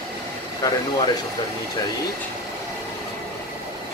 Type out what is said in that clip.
Care nu are șofer nici aici.